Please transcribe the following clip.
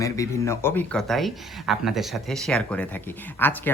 বিভিন্ন অভিজ্ঞতাই আপনাদের সাথে শেয়ার করে থাকি। আজকে।